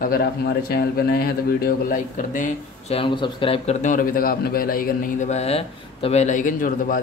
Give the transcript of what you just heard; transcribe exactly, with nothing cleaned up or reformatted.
अगर आप हमारे चैनल पर नए हैं तो वीडियो को लाइक कर दें, चैनल को सब्सक्राइब कर दें और अभी तक आपने बेल आइकन नहीं दबाया है तो बेल आइकन जरूर दबा दें।